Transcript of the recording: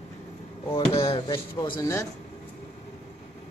All the vegetables in there.